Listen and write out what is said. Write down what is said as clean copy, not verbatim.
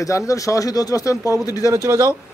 জানি সরাসরি চলে আসতে, পরবর্তী ডিজাইনে চলে যাও।